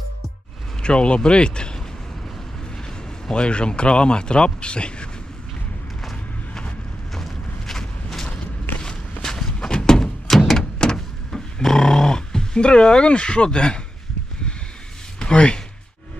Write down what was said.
Čau, labrīt! Laižam krāmēt rapsi. Brrr, drēgns šodien. Oi.